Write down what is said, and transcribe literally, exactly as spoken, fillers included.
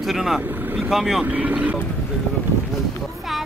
Tırına bir kamyon.